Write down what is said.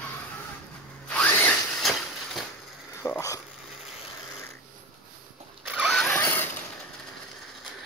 Oh.